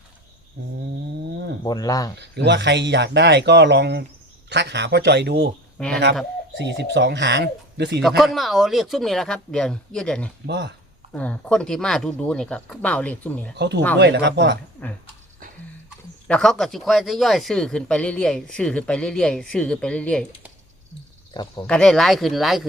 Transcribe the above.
บนล่าง หรือว่าใครอยากได้ก็ลองทักหาพ่อจ่อยดู แม่น นะครับ ครับ 42 หางหรือ 45 ก็คนมาเอาเลขซุมนี่แหละครับ เดี๋ยวนี้อยู่เดี๋ยวนี้ บ้า เออคนที่มาดูๆนี่ก็มาเอาเลขซุมนี่แหละ เขาถูกด้วยเหรอครับพ่อ แล้วเขาก็สิค่อยทยอยซื้อขึ้นไปเรื่อยๆซื้อขึ้นไปเรื่อยๆซื้อขึ้นไปเรื่อย ครับผม ๆก็ได้หลายขึ้นหลายขึ้น